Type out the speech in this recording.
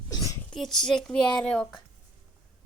Geçecek bir yer yok.